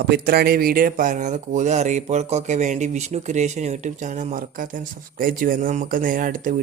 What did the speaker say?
അപ്പോൾ ഇത്രയാണ് ഈ വീഡിയോ പറയുന്നത്. കൂടുതൽ അറിയിപ്പുകൾക്കൊക്കെ വേണ്ടി വിഷ്ണു creation YouTube channel മറക്കാതെ സബ്സ്ക്രൈബ് ചെയ്യുക. നമുക്ക് നേരെ അടുത്ത.